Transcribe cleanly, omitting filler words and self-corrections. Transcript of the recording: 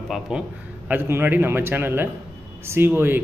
பார்ப்போம். அதுக்கு முன்னாடி நம்ம சேனலில் சிஓஏ.